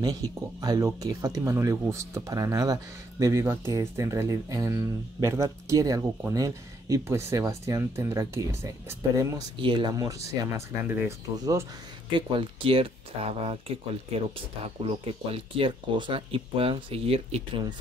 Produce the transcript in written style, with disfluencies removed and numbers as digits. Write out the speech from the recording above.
México, a lo que Fátima no le gusta para nada, debido a que este en verdad quiere algo con él, y pues Sebastián tendrá que irse. Esperemos y el amor sea más grande de estos dos que cualquier traba, que cualquier obstáculo, que cualquier cosa, y puedan seguir y triunfar.